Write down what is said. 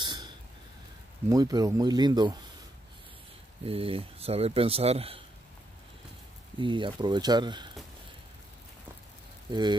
Muy pero muy lindo saber pensar y aprovechar.